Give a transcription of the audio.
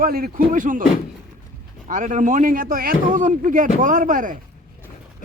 Quality খুবই সুন্দর। আর এটার মর্নিং এত এত ওজন পিকেট বলার বাইরে।